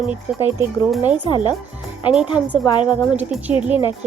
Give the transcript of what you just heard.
इतकं काही ते ग्रो नाही झालं. आणि इथं आमचं बाळ बघा, म्हणजे ती चिडली ना की.